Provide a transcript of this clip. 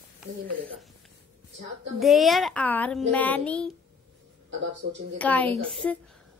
नहीं मिलेगा। झाग का There are many अब आप सोचेंगे kinds.